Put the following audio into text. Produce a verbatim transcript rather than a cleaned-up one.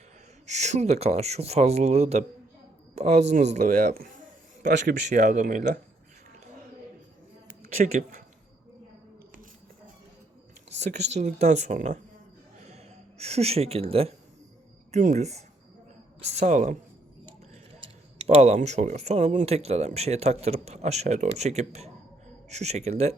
Şurada kalan şu fazlalığı da ağzınızla veya başka bir şey yardımıyla çekip sıkıştırdıktan sonra şu şekilde dümdüz sağlam bağlanmış oluyor. Sonra bunu tekrardan bir şeye taktırıp aşağıya doğru çekip şu şekilde.